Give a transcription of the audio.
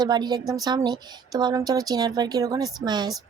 বাড়ির একদম সামনেই। তো ভাবলাম চলো চিনার পার্কের ওখানে।